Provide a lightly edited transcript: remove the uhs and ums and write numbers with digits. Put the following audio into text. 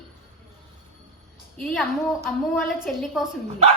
ఇది అమ్ము వాళ్ళ చెల్లి కోసం ఇది.